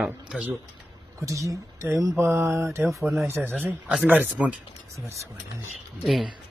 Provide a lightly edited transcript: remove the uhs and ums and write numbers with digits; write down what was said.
Tazviwa. Kuti chi taimupa, taimufona achita zvazvo. Asingarespondi. Asingarespondi.